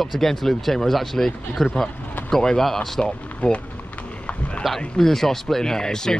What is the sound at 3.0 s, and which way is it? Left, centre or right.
Speech, left.